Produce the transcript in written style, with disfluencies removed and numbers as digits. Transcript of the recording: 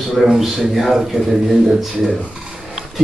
L'è un segnal che te vien del cielo.